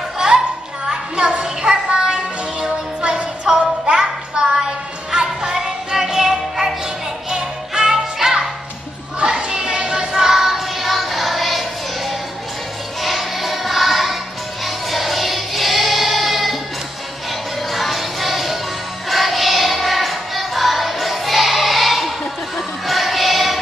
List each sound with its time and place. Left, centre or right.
0.8 s music: right
9.2 s child singing: right; by 12.2 s centre
13.0 s music: centre
14.6 s choir: centre
17.3 s music: centre